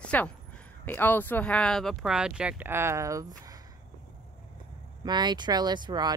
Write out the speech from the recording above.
So, I also have a project of my trellis rod.